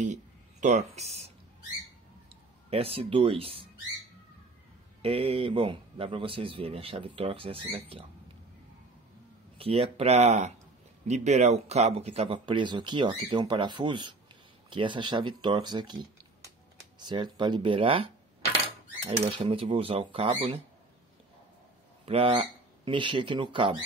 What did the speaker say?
Torx S2. E, bom, dá pra vocês verem, a chave Torx é essa daqui, ó. Que é pra liberar o cabo que estava preso aqui, ó, que tem um parafuso, que é essa chave Torx aqui, certo? Para liberar, aí logicamente eu vou usar o cabo, né? Pra mexer aqui no cabo.